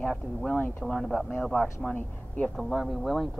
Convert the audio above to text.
Have to be willing to learn about mailbox money. We have to be willing to